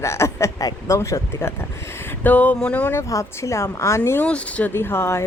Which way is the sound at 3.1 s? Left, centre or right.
Left.